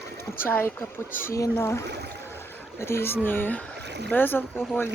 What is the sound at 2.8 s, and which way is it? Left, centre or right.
Speech, left.